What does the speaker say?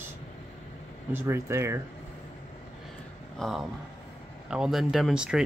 Is right there. I will then demonstrate